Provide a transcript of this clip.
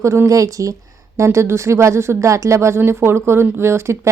करून घ्यायची. नंतर दुसरी बाजूसुद्धा आतल्या बाजूने फोल्ड करून व्यवस्थित.